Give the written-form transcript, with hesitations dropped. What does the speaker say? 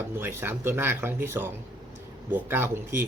หน่วย 3 ตัวหน้าครั้งที่ 2 บวก 9 คงที่